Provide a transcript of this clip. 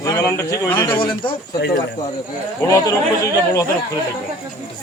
যে বানানটা ঠিক ওইটাই লিখবেন। বলেন তো। বড় হাতের অক্ষর যেগুলো বড় হাতের অক্ষরে লিখবেন।